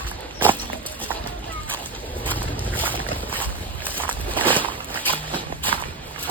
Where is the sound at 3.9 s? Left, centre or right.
Centre.